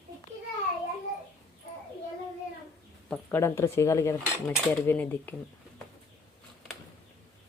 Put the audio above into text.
ಪಕ್ಕಡಂತ್ರ ಸಿಗಲ್ಗ್ಯದ ಮಸಿ ಅರ್ಬಿನೇ ದಿಕ್ಕಿನ.